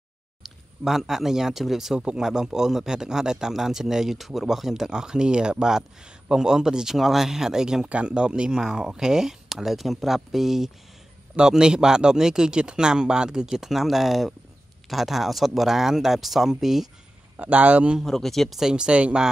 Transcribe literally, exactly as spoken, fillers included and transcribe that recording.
បាទអនុញ្ញាតជម្រាបសួរពុកម៉ែបងប្អូនមិត្តភ័ក្តិទាំងអស់ដែលតាមដាន Channel YouTube របស់ខ្ញុំទាំងអស់គ្នា។ បាទបងប្អូនពិតជាឆ្ងល់ហើយ ហេតុអីខ្ញុំកាន់ដបនេះមក។ OK ឥឡូវខ្ញុំប្រាប់ពីដបនេះ។ បាទដបនេះគឺជាថ្នាំ បាទគឺជាថ្នាំដែលគេហៅថាឱសថបុរាណ ដែលផ្សំពីដើមរុក្ខជាតិផ្សេងផ្សេង។ បាទ។